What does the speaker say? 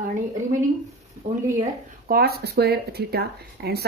आणि remaining only here cos square theta and.